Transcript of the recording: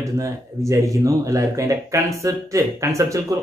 പറ്റുന്ന വിചാരിക്കുന്നു. എല്ലാവർക്കും അതിന്റെ കൺസെപ്ച്വൽ.